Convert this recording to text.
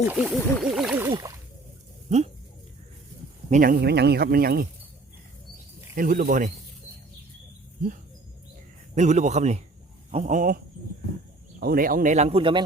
อู้ อู้ อู้ อู้ แม่นหยังนี่ แม่นหยังนี่ครับ แม่นหยังนี่ แม่นหลุดหรือบ่นี่ แม่นหลุดหรือบ่ครับนี่ เอา เอา เอา เอาไหน เอาไหน หลังพุ่นก็แม่น